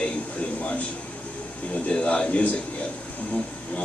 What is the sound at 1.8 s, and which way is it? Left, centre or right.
Speech, left.